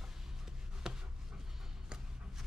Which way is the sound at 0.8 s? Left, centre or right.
Right.